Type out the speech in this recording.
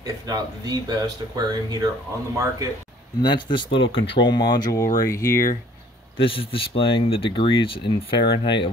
if not the best aquarium heater on the market. And that's this little control module right here. This is displaying the degrees in Fahrenheit of